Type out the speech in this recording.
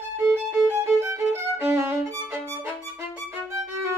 (no speech)